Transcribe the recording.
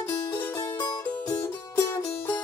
(no speech)